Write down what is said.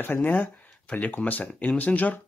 قفلناها، فليكن مثلا الماسنجر.